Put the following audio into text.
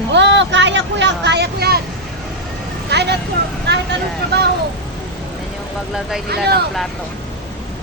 Oo, kaya ko yan, kaya ko yan. Kahit anong trabaho. Yan yung paglagay nila ng plato.